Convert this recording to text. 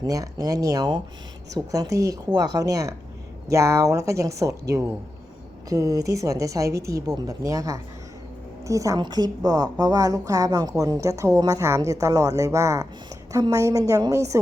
เนี้ยเนื้อเหนียวสุกทั้งที่ขั้วเขาเนี่ย ยาวแล้วก็ยังสดอยู่ คือที่สวนจะใช้วิธีบ่มแบบนี้ค่ะ ที่ทำคลิปบอกเพราะว่าลูกค้าบางคนจะโทรมาถามอยู่ตลอดเลยว่าทำไมมันยังไม่สุก